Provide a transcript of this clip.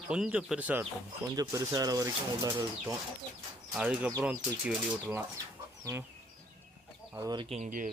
கொஞ்சம் பெருசாகட்டும், கொஞ்சம் பெருசாகிற வரைக்கும் உள்ளார இருக்கட்டும். அதுக்கப்புறம் தூக்கி வெளியே விட்டுறலாம். அது வரைக்கும் இங்கேயே.